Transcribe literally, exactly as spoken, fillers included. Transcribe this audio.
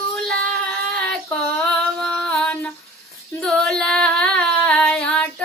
दुल्हा कवन दुल्हा।